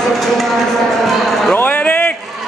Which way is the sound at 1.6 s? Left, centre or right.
Left.